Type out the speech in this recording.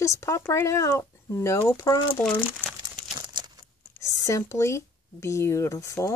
Just pop right out, no problem. Simply beautiful.